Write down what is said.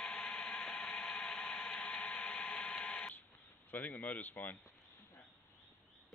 So I think the motor's fine. Okay.